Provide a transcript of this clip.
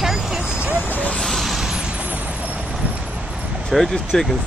Church's Church's Chicken.